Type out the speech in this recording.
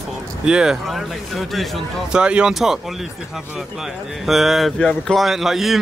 Yeah. Around like 30 on top. 30 on top? Only if you have a client, yeah. Yeah, if you have a client like you,